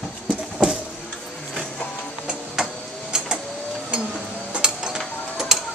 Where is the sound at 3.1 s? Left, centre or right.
Centre.